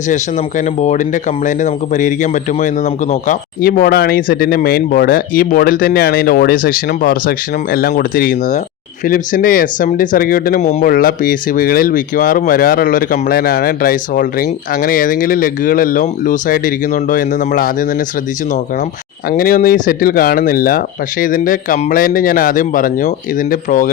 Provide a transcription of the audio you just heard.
ശേഷം നമുക്കതിന്റെ ബോർഡിന്റെ കംപ്ലൈൻറ്റ് നമുക്ക് പരിഹരിക്കാൻ പറ്റുമോ എന്ന് നമുക്ക് നോക്കാം. ഈ ബോർഡാണ് ഈ സെറ്റിന്റെ മെയിൻ ബോർഡ്. ഈ ബോർഡിൽ തന്നെയാണ് ഇതിന്റെ ഓഡിയോ സെക്ഷനും പവർ സെക്ഷനും എല്ലാം കൊടുത്തിരിക്കുന്നത്. ഫിലിപ്സിന്റെ SMD സർക്യൂട്ടിന് മുമ്പുള്ള PCBകളിൽ മിക്കവാറും വരാറുള്ളൊരു കംപ്ലൈന്റാണ് ഡ്രൈ സോൾഡറിങ്. അങ്ങനെ ഏതെങ്കിലും ലെഗുകളെല്ലാം ലൂസായിട്ടിരിക്കുന്നുണ്ടോ എന്ന് നമ്മൾ ആദ്യം തന്നെ ശ്രദ്ധിച്ച് നോക്കണം. അങ്ങനെയൊന്നും ഈ സെറ്റിൽ കാണുന്നില്ല. പക്ഷേ ഇതിന്റെ കംപ്ലൈൻറ്റ് ഞാൻ ആദ്യം പറഞ്ഞു. ഇതിന്റെ.